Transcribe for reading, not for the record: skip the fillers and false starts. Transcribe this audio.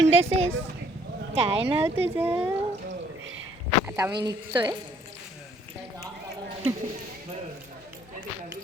Indices, काय नाव तुझं? आता आम्ही निघतोय.